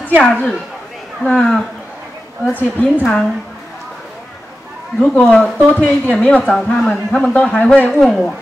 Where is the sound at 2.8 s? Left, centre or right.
Centre.